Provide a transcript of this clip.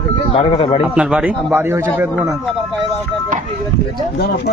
বাড়ি কোথায় বাড়ি? আপনার বাড়ি? বাড়ি হয়েছে বেতবোনা।